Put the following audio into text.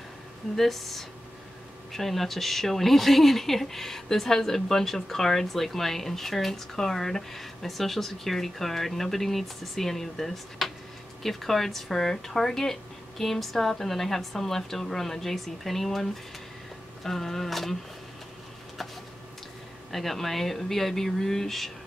This, I'm trying not to show anything in here. This has a bunch of cards, like my insurance card, my social security card. Nobody needs to see any of this. Gift cards for Target, GameStop, and then I have some left over on the JCPenney one. I got my VIB Rouge.